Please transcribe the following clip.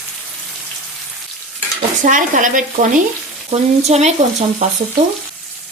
ఒకసారి కలబెట్టుకొని కొంచెమే కొంచెం పసుపు.